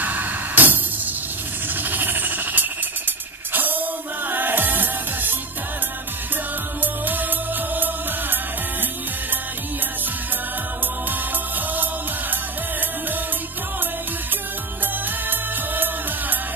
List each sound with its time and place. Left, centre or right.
0.0 s music: right
1.8 s music: right
6.8 s music: right
11.7 s music: right
15.2 s music: right